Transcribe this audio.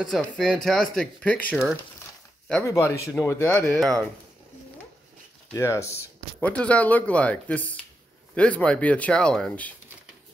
It's a fantastic picture. Everybody should know what that is. Yes. What does that look like? This might be a challenge.